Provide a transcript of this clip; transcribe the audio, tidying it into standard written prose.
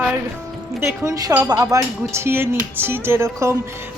আর দেখুন সব আবার গুছিয়ে নিচ্ছি, যেরকম।